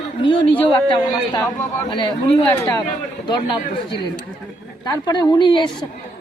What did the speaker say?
উনিও নিজেও একটা অনাস্থা, মানে উনিও একটা ধর্ণা বসেছিলেন। তারপরে উনি।